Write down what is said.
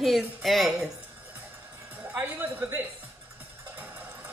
His ass. Are you looking for this?